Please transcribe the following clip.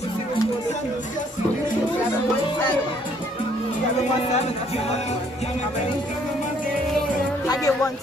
717. 717. That's the lucky one. How many? I get one.